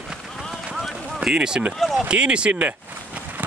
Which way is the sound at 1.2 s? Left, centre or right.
Centre.